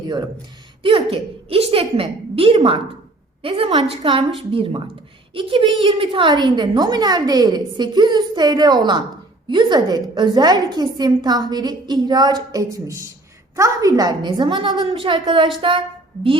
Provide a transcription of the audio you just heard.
Diyorum. Diyor ki işletme 1 Mart ne zaman çıkarmış? 1 Mart. 2020 tarihinde nominal değeri 800 TL olan 100 adet özel kesim tahvili ihraç etmiş. Tahviller ne zaman alınmış arkadaşlar? 1